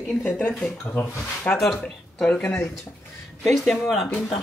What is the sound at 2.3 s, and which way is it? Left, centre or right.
Speech, left.